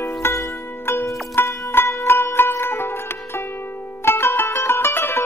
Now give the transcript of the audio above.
(no speech)